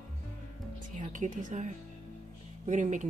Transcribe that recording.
See how cute these are? We're gonna be making